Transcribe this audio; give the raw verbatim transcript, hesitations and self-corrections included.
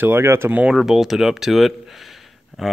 Till I got the motor bolted up to it.